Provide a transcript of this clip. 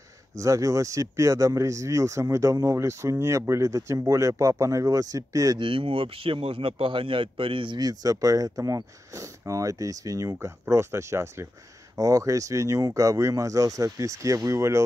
За велосипедом резвился, мы давно в лесу не были, да тем более папа на велосипеде, ему вообще можно погонять, порезвиться, поэтому он... Ой, ты свинюка, просто счастлив. Ох и свинюка, вымазался в песке, вывалил.